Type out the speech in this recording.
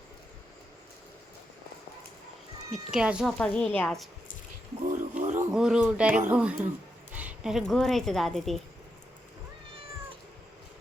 इतक्या झोपा गेल्या आज. गोरू गोरू. गोरू डायरेक्ट गोर, डायरेक्ट गोरायचं दादा ते.